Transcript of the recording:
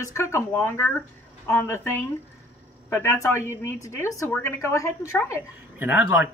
Just cook them longer on the thing, but that's all you need to do. So we're going to go ahead and try it. And I'd like